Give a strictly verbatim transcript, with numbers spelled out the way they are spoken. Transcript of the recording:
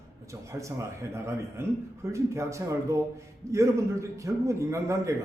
좀 활성화해 나가면 훨씬 대학생활도 여러분들도 결국은 인간관계가.